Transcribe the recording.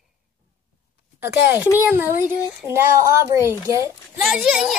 Okay. Can me and Lily do it? Now Aubrey, get.